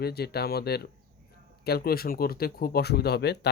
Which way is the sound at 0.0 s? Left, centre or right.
Left.